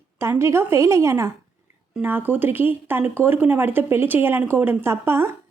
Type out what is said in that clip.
తండ్రిగా ఫెయిల్ అయ్యానా? నా కూతురికి తాను కోరుకున్న వాడితో పెళ్లి చేయాలనుకోవడం తప్ప?